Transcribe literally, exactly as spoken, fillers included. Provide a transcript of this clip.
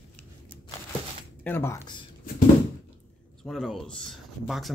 In a box. It's one of those box.